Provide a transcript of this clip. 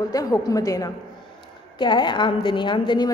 बोलते हैं हुक्म देना। क्या है? आमदनी। आमदनी।